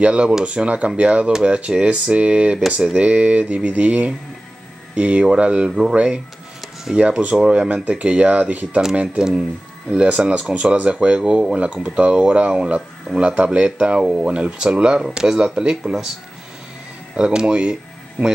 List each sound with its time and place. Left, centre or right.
0.0 s speech: right
5.7 s speech: centre
5.9 s speech: right
17.1 s speech: centre
18.2 s speech: right